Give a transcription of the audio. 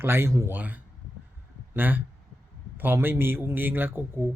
ไร้หัว นะ พอไม่มีอุ้งอิงแล้วก็กู